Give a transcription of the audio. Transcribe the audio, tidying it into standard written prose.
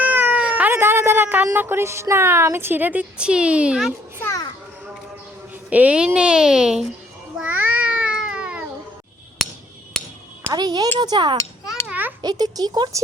আরে দাঁড়া দাঁড়া, কান্না করিস না, আমি ছিঁড়ে দিচ্ছি। এই নে। আরে এই রোজা, এই তুই কি করছিস?